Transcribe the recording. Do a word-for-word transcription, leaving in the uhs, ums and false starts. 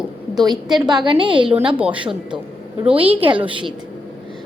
দৈত্যের বাগানে এলো না বসন্ত, রয়েই গেল শীত।